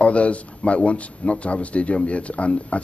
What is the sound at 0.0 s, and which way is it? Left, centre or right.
A man's voice, left.